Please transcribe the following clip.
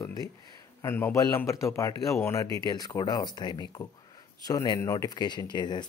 ఉంది. And mobile నెంబర్తో పాటుగా ఓనర్ డీటెయిల్స్ కూడా వస్తాయి మీకు. సో నేను నోటిఫికేషన్ చేసేస్తాను.